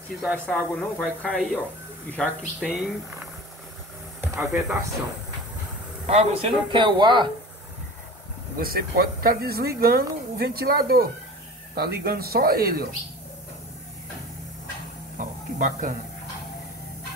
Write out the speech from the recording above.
Essa água não vai cair, ó, já que tem a vedação. Ah, você não quer o ar, você pode estar desligando o ventilador. Tá ligando só ele, ó. Ó, que bacana.